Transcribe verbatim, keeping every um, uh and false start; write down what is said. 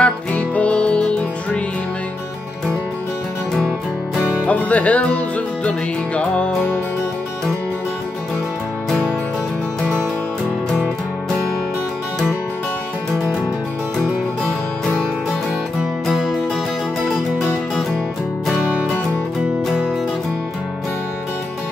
Are people dreaming of the hills of Donegal?